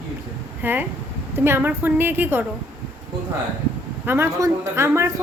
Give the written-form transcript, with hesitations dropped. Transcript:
হ্যাঁ, তুমি আমার ফোন নিয়ে কি করো? কোথায়? আমার ফোন, আমার।